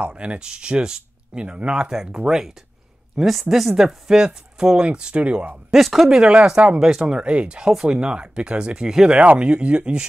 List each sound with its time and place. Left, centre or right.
0.0 s speech: right
5.7 s speech: centre
6.0 s speech: centre
9.2 s speech: right